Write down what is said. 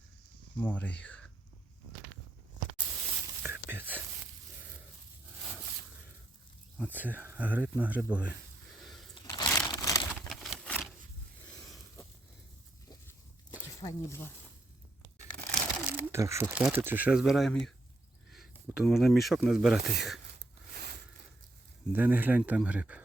Море їх. Капець. Оце гриб на грибові. Такі файні два. Так що хватить, чи ще збираємо їх? Бо тут можна мішок назбирати їх. Де не глянь, там гриб.